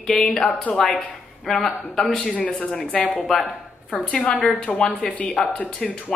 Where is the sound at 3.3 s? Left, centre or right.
Centre.